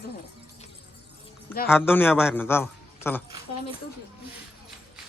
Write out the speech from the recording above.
हात धुवून या बाहेर ना, जावा, चला. चला, मी.